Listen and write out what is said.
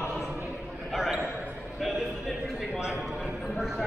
All right. So this is an interesting one. This is the first time.